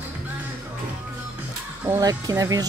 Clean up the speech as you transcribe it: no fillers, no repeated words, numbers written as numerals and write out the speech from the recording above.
Lekki nawilżający.